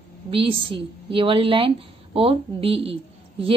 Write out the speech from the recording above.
BC ये वाली line और DE, ये।